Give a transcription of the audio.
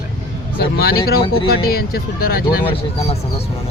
Sir, Manikrao Kokate यांच्या सुद्धा राजीनामे 2 वर्ष त्यांना सजा सुनावण्यात.